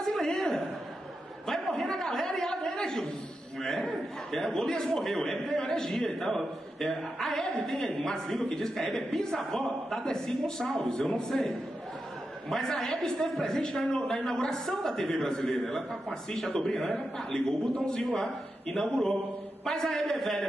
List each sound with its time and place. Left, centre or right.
0.0 s a sound: centre
5.0 s a man's voice: centre
17.5 s a man's voice: centre